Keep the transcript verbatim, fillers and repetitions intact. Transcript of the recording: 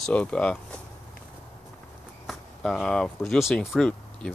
Of uh, uh, producing fruit.